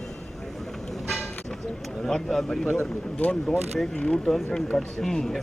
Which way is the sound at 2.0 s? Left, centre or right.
Centre.